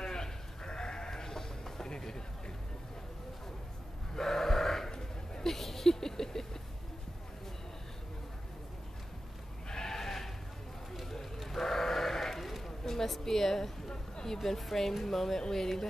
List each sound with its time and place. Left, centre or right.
0.0 s sheep: left
4.1 s sheep: centre
5.4 s a sound: centre
9.7 s sheep: centre
10.9 s run: centre
11.4 s sheep: centre
12.6 s a sound: centre
14.6 s speech: centre